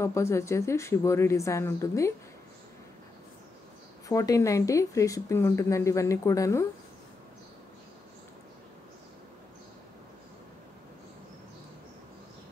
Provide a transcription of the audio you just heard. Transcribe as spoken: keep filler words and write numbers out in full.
Purpose వచ్చేసి shibori design ఉంటుంది. Fourteen ninety free shipping ఉంటుందండి ఇవన్నీ కూడాను.